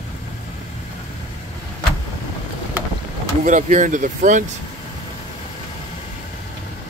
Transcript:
Move it up here into the front.